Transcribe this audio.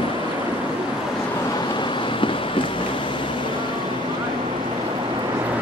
(no speech)